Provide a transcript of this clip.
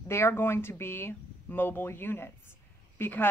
They are going to be mobile units because